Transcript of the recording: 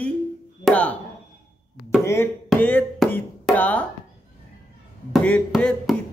টা ধেটে তিতা ধেটে।